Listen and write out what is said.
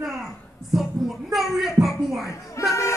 Nah, support no raper boy. Let me